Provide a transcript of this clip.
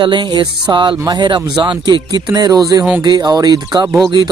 चलें इस साल माह रमज़ान के कितने रोज़े होंगे और ईद कब होगी।